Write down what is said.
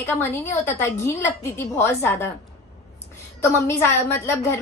का मन ही नहीं होता था, घिन लगती थी बहुत ज्यादा। तो मम्मी मतलब घर।